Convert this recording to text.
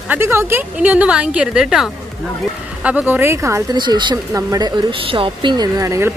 അതൊക്കെ ഓക്കെ, ഇനി ഒന്നും വാങ്ങിക്കരുത് കേട്ടോ. അപ്പൊ കുറേ കാലത്തിന് ശേഷം നമ്മുടെ ഒരു ഷോപ്പിംഗ് എന്ന് വേണമെങ്കിൽ.